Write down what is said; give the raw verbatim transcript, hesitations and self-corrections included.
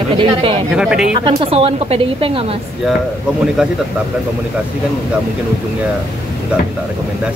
P D I P. Dengan P D I P. Akan kesowan ke P D I P nggak, Mas? Ya komunikasi tetap kan, komunikasi kan nggak mungkin ujungnya nggak minta rekomendasi.